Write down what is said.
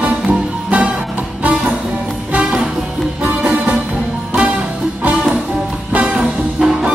(no speech)